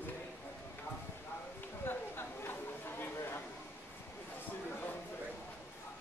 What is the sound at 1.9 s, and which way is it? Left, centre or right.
Chatter, left.